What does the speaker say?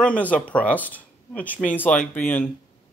Purim is oppressed, which means like being